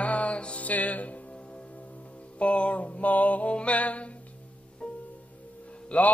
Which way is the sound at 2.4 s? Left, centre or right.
Left.